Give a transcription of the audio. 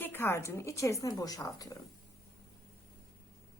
Kek harcını içerisine boşaltıyorum.